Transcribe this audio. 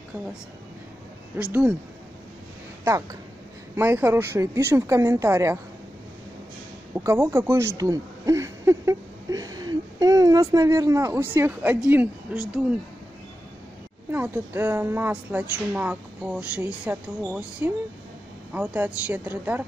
Класс. Ждун. Так, мои хорошие, пишем в комментариях, у кого какой ждун. У нас, наверное, у всех один ждун. Ну, тут масло чумак по 68, а вот этот щедрый дар.